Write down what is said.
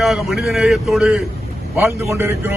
மனிதநேயத்தோடு வாழ்ந்து கொண்டிருக்கிறோம்.